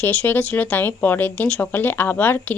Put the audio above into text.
শেষ হয়ে গেছিলো, তাই আমি পরের দিন সকালে আবার।